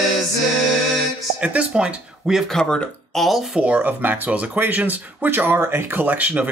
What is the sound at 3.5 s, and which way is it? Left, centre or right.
Speech, right.